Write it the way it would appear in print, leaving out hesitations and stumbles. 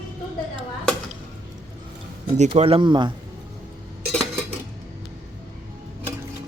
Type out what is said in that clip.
Ito, dalawa? Hindi ko alam, ma.